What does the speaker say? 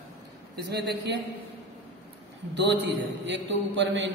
इसमें देखिए दो चीज है, एक तो ऊपर में।